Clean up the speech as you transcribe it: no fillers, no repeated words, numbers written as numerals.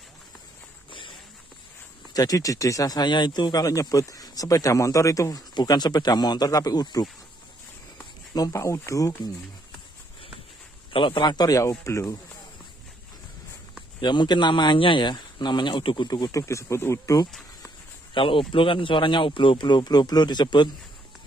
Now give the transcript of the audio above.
Jadi di desa saya itu kalau nyebut sepeda motor itu bukan sepeda motor tapi uduk. Numpak uduk. Kalau traktor ya oblo. Ya mungkin namanya ya, namanya uduk uduk uduk disebut uduk. Kalau oblo kan suaranya oblo oblo oblo oblo disebut.